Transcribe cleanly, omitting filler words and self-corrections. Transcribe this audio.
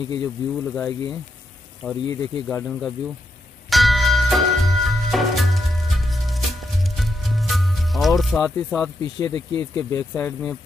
के जो व्यू लगाए गए हैं। और ये देखिए गार्डन का व्यू। और साथ ही साथ पीछे देखिए इसके बैक साइड में।